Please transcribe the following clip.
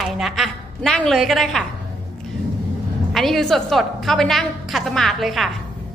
นะอ่ะนั่งเลยก็ได้ค่ะ อันนี้คือสดๆ เข้าไปนั่งขัดสมาธิเลยค่ะ